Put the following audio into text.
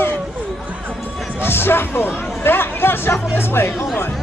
Shuffle. Back. You got to shuffle this way. Hold on.